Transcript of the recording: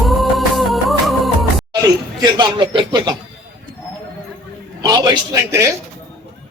తీర్మానంలో పేర్కొన్నాం. మావోయిస్టులు అంటే.